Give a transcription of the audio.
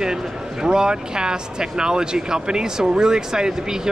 Broadcast technology company. So we're really excited to be here.